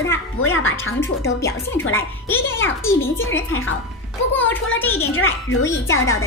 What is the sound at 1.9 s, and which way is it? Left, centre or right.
A woman's voice, centre.